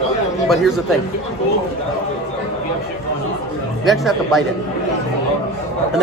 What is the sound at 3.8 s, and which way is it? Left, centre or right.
Speech, centre.